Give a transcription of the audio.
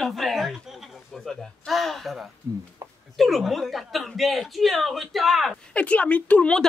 Frère. Bonsoir, Da. Ça va. Tout le monde t'attendait. Tu es en retard. Et tu as mis tout le monde.